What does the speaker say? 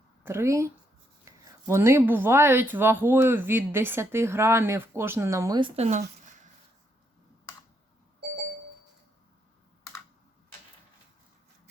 Три. Вони бувають вагою від 10 грамів кожна намистина.